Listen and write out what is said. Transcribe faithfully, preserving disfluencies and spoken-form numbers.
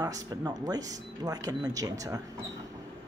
Last but not least, black and magenta.